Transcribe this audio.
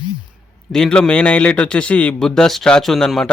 దీంట్లో main highlight వచ్చేసి Buddha statue ఉందన్నమాట.